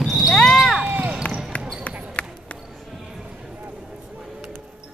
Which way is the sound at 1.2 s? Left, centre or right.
Left.